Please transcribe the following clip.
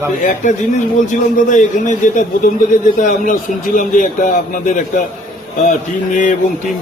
একটা জিনিস বলছিলাম দাদা, এখানে যেটা প্রথম থেকে যেটা আমরা শুনছিলাম যে একটা আপনাদের একটা টিম এ এবং টিম।